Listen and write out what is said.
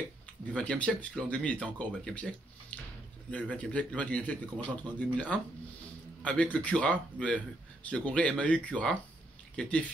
Du XXe siècle, puisque l'an 2000 était encore au XXe siècle, le XXe siècle, le XXIe siècle commençant en 2001, avec le CURA, ce congrès MAE-CURA, qui a été